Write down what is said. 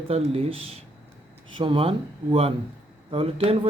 45 সমান 1। তাহলে টেন।